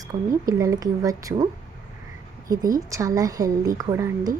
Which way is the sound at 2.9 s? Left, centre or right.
Centre.